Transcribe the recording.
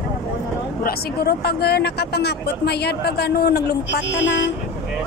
Wara siguro pag nakapangapot mayad pag ano, naglumpat tana.